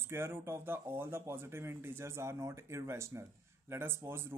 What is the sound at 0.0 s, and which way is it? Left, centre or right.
Speech, right.